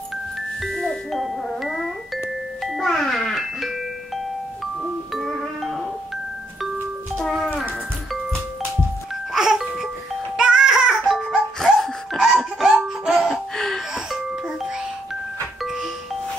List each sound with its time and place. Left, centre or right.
0.6 s glockenspiel: centre
5.1 s music: centre
7.2 s music: centre
9.3 s music: centre
11.6 s laughter: centre